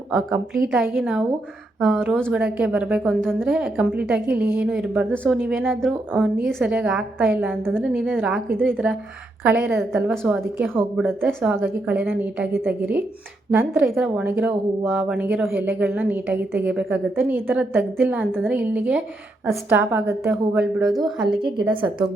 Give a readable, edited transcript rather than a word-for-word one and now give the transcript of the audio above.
ಕಂಪ್ಲೀಟಾಗಿ ನಾವು ರೋಸ್ ಗಿಡಕ್ಕೆ ಬರಬೇಕು ಅಂತಂದರೆ ಕಂಪ್ಲೀಟಾಗಿ ಇಲ್ಲಿ ಏನೂ ಇರಬಾರ್ದು. ಸೊ ನೀವೇನಾದರೂ ನೀರು ಸರಿಯಾಗಿ ಹಾಕ್ತಾ ಇಲ್ಲ ಅಂತಂದರೆ, ನೀರೇನಾದರೂ ಹಾಕಿದರೆ ಈ ಥರ ಕಳೆ ಇರುತ್ತಲ್ವ, ಸೊ ಅದಕ್ಕೆ ಹೋಗ್ಬಿಡುತ್ತೆ. ಸೊ ಹಾಗಾಗಿ ಕಳೆನ ನೀಟಾಗಿ ತೆಗೀರಿ. ನಂತರ ಈ ಥರ ಒಣಗಿರೋ ಹೂವು, ಒಣಗಿರೋ ಎಲೆಗಳನ್ನ ನೀಟಾಗಿ ತೆಗಿಬೇಕಾಗುತ್ತೆ. ನೀವು ಈ ಥರ ತೆಗ್ದಿಲ್ಲ ಅಂತಂದರೆ ಇಲ್ಲಿಗೆ ಸ್ಟಾಪ್ ಆಗುತ್ತೆ ಹೂಗಳು ಬಿಡೋದು, ಅಲ್ಲಿಗೆ ಗಿಡ ಸತ್ತೋಗ್ಬಿಡುತ್ತೆ.